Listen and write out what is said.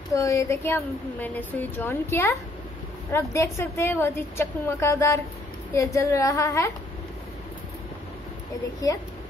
तो ये देखिए, मैंने स्विच ऑन किया और आप देख सकते हैं बहुत ही चकमकादार ये जल रहा है। ये देखिए।